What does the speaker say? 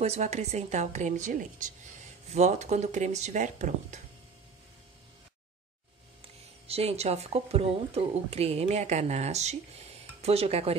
Depois vou acrescentar o creme de leite. Volto quando o creme estiver pronto. Gente, ó, ficou pronto o creme, a ganache. Vou jogar agora.